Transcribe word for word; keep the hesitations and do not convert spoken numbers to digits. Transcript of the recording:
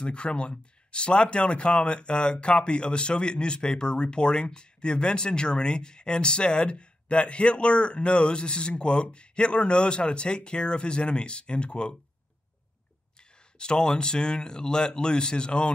In the Kremlin, slapped down a com- uh, copy of a Soviet newspaper reporting the events in Germany and said that Hitler knows, this is in quote, Hitler knows how to take care of his enemies, end quote. Stalin soon let loose his own